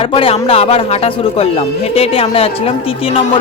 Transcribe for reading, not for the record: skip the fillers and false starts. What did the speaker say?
তারপরে আমরা আবার হাঁটা শুরু করলাম। হেঁটে হেঁটে আমরা যাচ্ছিলাম তৃতীয় নম্বর।